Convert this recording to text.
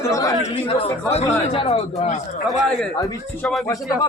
ছাড়া হতো, হ্যাঁ। আর বৃষ্টির সময় বৃষ্টি।